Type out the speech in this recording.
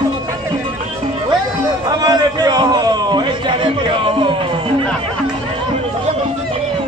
Ámale, piojo, échale piojo.